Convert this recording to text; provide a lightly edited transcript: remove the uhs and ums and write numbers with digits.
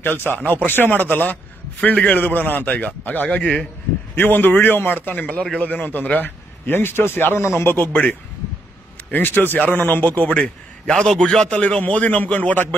ಕೆಲಸ. ನಾವು ಪ್ರಶ್ನೆ ಮಾಡೋದಲ್ಲ, ಫೀಲ್ಡ್ಗೆ ಇಳಿದು ಬಿಡೋಣ ಅಂತ ಈಗ. ಹಾಗಾಗಿ ಈ ಒಂದು ವಿಡಿಯೋ ಮಾಡ್ತಾ ನಿಮ್ಮೆಲ್ಲರಿಗೂ ಹೇಳೋದೇನು ಅಂತಂದ್ರೆ, ಯಂಗ್ಸ್ಟರ್ಸ್ ಯಾರನ್ನ ನಂಬಕ್ ಹೋಗ್ಬೇಡಿ, ಯಂಗ್ಸ್ಟರ್ಸ್ ಯಾರನ್ನ ನಂಬಕ್ ಹೋಗ್ಬೇಡಿ. ಯಾವ್ದೋ ಗುಜರಾತಲ್ಲಿರೋ ಮೋದಿ ನಂಬ್ಕೊಂಡು ಓಟ್ ಹಾಕ್ಬೇಡಿ.